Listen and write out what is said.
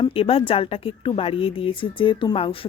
এবার জালটাকে একটু বাড়িয়ে দিয়েছি, যেহেতু মাংস।